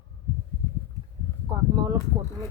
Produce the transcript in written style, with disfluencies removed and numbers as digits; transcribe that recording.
กวักมรกตไม่